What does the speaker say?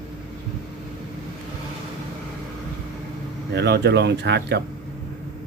เดี๋ยวเราจะลองชาร์จกับ